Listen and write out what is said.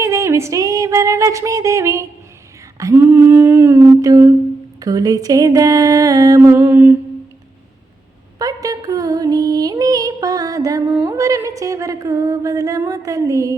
దేవి శ్రీ వరలక్ష్మీదేవి అంటూ కొలిచెదాము. పట్టుకుని నీ పాదము వరమిచ్చే వరకు వదలము తల్లి.